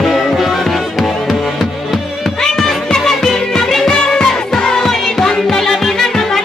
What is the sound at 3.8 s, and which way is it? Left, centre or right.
Music, left.